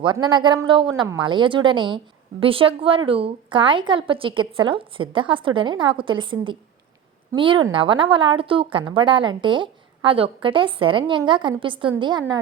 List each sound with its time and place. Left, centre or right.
0.0 s a woman's voice: centre